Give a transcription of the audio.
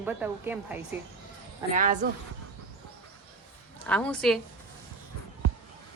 બતાવું કેમ થાય છે. અને આ જો, આ શું છે?